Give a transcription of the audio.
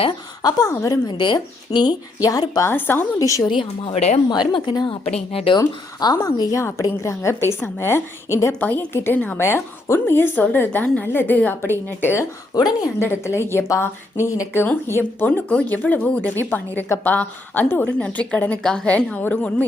அப்போ அவரும் வந்து நீ யாருப்பா, சாமுண்டீஸ்வரி அம்மாவோட மருமகனா அப்படின்னதும் ஆமாங்கய்யா அப்படிங்கிறாங்க. பேசாம இந்த பையன்கிட்ட நாம உண்மையை சொல்றது தான் நல்லது அப்படின்னுட்டு உடனே அந்த இடத்துல எப்பா நீ எனக்கும் என் பொண்ணுக்கும் எவ்வளவோ உதவி பண்ணிருக்கப்பா, அந்த ஒரு நன்றி கடனுக்காக நான் ஒரு உண்மை.